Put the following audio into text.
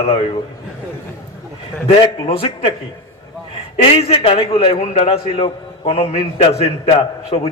হইব। দেখ লজিকটা কি। এই যে গাড়িগুলো হুন্ডাটা ছিল কোন মিন্টা জেন্টা সবুজ।